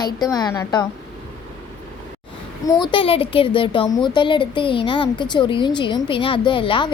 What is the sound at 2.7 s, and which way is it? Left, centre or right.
A woman's voice, centre.